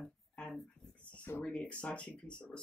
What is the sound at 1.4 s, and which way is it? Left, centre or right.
Speech, left.